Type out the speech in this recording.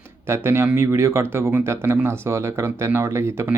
त्यात त्यांनी आम्ही व्हिडिओ काढतो बघून त्यात त्यांना पण हसू आलं, कारण त्यांना वाटलं की इथं पण.